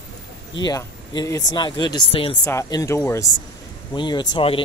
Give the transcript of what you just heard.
Yeah, it's not good to stay inside indoors when you're a targeted.